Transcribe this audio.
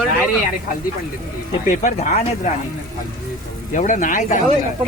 अरे अरे, खालती पडले. ते पेपर घाण आहेत राणी, एवढं नाही चांगलं.